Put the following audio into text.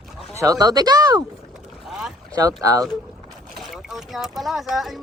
Shout out ikaw! Shout out. Shout out nga pala sa.